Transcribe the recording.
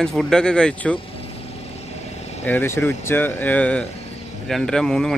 ഫുഡൊക്കെ കഴിച്ചു. ഏകദേശം ഒരു ഉച്ച 2:30-3 മണി.